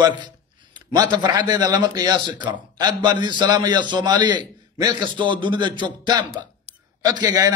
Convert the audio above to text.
Maanta farxaddeeda lama qiyaasi karo. Aad baan idiin salaamayaa Soomaaliya, meel kasta oo dunida joogtaanba. Codkayga.